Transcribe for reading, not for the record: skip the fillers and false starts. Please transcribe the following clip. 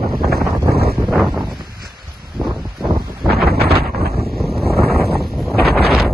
(no speech)